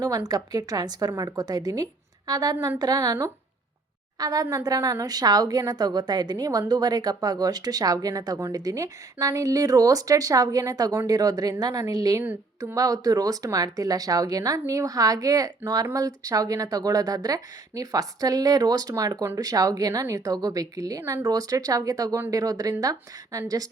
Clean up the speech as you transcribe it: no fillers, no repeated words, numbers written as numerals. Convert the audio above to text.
ಒಂದು ಕಪ್ಗೆ ಟ್ರಾನ್ಸ್ಫರ್ ಮಾಡ್ಕೋತಾ ಇದ್ದೀನಿ. ಅದಾದ ನಂತರ ನಾನು ಶಾವಿಗೆನ ತಗೋತಾ ಇದ್ದೀನಿ. 1.5 ಕಪ್ ಆಗುವಷ್ಟು ಶಾವಿಗೆನ ತೊಗೊಂಡಿದ್ದೀನಿ. ನಾನಿಲ್ಲಿ ರೋಸ್ಟೆಡ್ ಶಾವಿಗೆನ ತೊಗೊಂಡಿರೋದ್ರಿಂದ ನಾನಿಲ್ಲೇನು ತುಂಬ ಹೊತ್ತು ರೋಸ್ಟ್ ಮಾಡ್ತಿಲ್ಲ ಶಾವಿಗೆನ. ನೀವು ಹಾಗೆ ನಾರ್ಮಲ್ ಶಾವಿಗೆನ ತಗೊಳ್ಳೋದಾದರೆ ನೀವು ಫಸ್ಟಲ್ಲೇ ರೋಸ್ಟ್ ಮಾಡಿಕೊಂಡು ಶಾವಿಗೆನ ನೀವು ತೊಗೋಬೇಕಿಲ್ಲಿ. ನಾನು ರೋಸ್ಟೆಡ್ ಶಾವಿಗೆ ತೊಗೊಂಡಿರೋದ್ರಿಂದ ನಾನು ಜಸ್ಟ್.